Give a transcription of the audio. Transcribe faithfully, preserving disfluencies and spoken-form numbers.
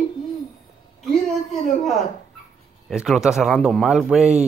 ¿Quién hace enojar? Es que lo está cerrando mal, güey.